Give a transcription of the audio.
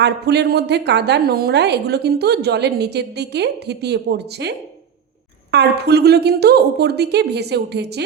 আর ফুলের মধ্যে কাদা নোংরা এগুলো কিন্তু জলের নিচের দিকে থিতিয়ে পড়ছে, আর ফুলগুলো কিন্তু উপর দিকে ভেসে উঠেছে।